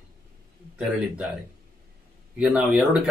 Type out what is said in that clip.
ತೆರಳಿದ್ದಾರೆ. ಈಗ ನಾವು ಎರಡು.